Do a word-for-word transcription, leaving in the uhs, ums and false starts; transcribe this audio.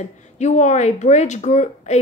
You are a bridge gr- a.